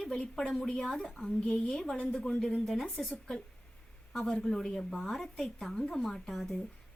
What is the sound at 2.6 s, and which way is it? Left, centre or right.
A woman's voice, centre.